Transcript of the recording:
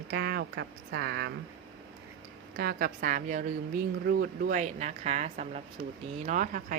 9 กับ 3 9 กับ 3 อย่าลืมวิ่งรูดด้วยนะคะสำหรับสูตรนี้เนาะถ้าใคร